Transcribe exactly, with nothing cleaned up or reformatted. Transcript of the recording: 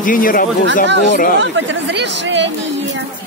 Забора. Должно быть разрешение.